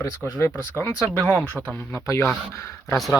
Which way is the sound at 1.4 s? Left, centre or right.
Centre.